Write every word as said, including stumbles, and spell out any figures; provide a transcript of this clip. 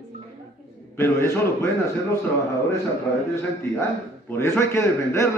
Pero eso lo pueden hacer los trabajadores a través de esa entidad. Por eso hay que defenderla.